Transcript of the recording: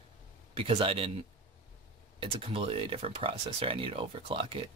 Because I didn't, it's a completely different processor. I need to overclock it.